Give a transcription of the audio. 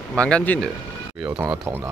蛮干净的。油桶要投哪？